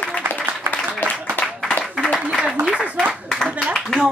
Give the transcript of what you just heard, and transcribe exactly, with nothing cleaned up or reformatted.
Il n'est pas venu ce soir? Il n'est pas là? Non.